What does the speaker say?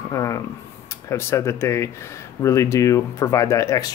have said that they really do provide that extra